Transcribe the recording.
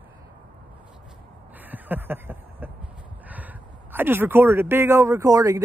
I just recorded a big old recording,